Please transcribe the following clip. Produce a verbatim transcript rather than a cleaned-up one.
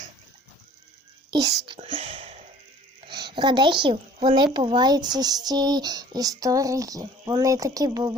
Іс... Радехів, вони бувають з цієї історії. Вони такі.